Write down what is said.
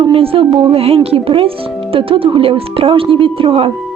Внизу був легенький бриз, то тут гуляв справжній вітруган.